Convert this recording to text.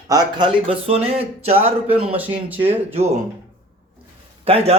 આ ખાલી 204 રૂપિયાનું મશીન છે. જો કાંઈ.